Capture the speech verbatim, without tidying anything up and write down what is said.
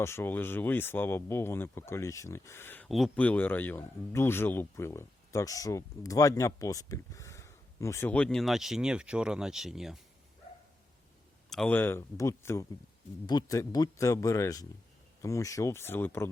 Спрашували, живий, слава Богу, не покалічений. Лупили район, дуже лупили. Так що два дня поспіль. Ну, сьогодні наче ні, вчора наче ні. Але будьте, будьте, будьте обережні, тому що обстріли продовжуються.